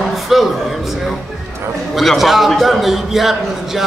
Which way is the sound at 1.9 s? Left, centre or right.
Centre.